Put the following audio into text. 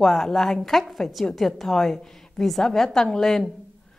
Quả là hành khách phải chịu thiệt thòi vì giá vé tăng lên.